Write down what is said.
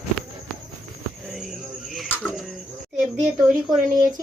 Shape দিয়ে তৈরি করে নিয়েছি।